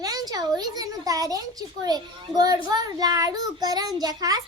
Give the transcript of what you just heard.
दिव्यांच्या ओळी जणू ताऱ्यांची कुळे, गोड गोड लाडू करंज्या खास.